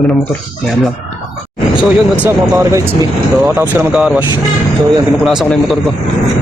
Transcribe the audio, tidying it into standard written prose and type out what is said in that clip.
Ano ng motor? May ano lang. So yun, what's up mga pare ko, it's me. So katapos ko na mag-car wash. So yun, pinupunasan ko na yung motor ko.